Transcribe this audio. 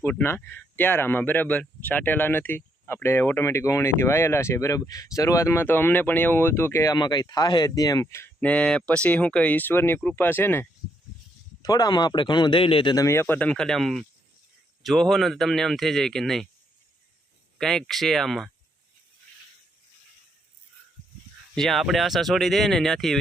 ફૂટના ત્યારામાં, બરાબર. સાટેલા નથી, આપણે ઓટોમેટિક ઓવણીથી વાયેલા છે, બરાબર. શરૂઆતમાં તો અમને પણ એવું હતું કે આમાં કંઈ થાહે જ નહીં એમ, ને પછી શું કે ઈશ્વરની કૃપા છે ને, થોડામાં આપણે ઘણું દઈ લઈએ. તો તમે એકવાર તમે ખાલી આમ જોહો ને તો તમને એમ થઈ જાય કે નહીં, કંઈક છે આમાં. જ્યાં આપણે આશા છોડી દઈએ ને ત્યાંથી.